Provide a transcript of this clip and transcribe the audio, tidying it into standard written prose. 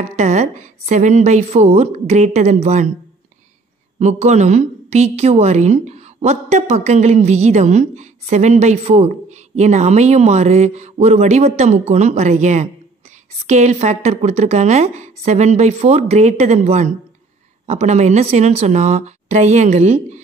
Factor 7/4 greater than 1. முக்கோணம் PQRஇன் ஒத்த பக்கங்களின் விகிதம் 7/4 என அமையுமாறு ஒரு வடிவொத்த முக்கோணம் வரைக. ஸ்கேல் ஃபேக்டர் கொடுத்துருக்காங்க 7/4 greater than 1. அப்போ நம்ம என்ன செய்யணும்னு சொன்னால் ட்ரையாங்கிள்.